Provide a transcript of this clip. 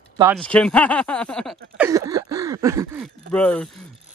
No, I'm just kidding. Bro.